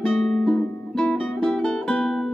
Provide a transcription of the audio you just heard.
(no speech)